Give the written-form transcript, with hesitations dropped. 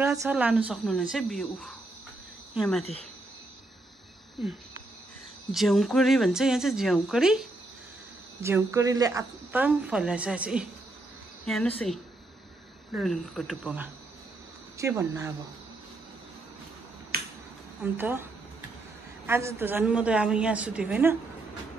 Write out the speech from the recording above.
पुरा छ, लानु सक्नुहुनेछ बिउ। यहाँ माथि झ्याउकुरी भन्छ, यहाँ चाहिँ झ्याउकुरी, झ्याउकुरीले आतङ फैलाइसकेको छ। यहाँ हेर्नुहोस् है, लैरुङको टुप्पोमा के भन्नु अब। अन्त आज त झन् म त अब यहाँ सुतेको होइन।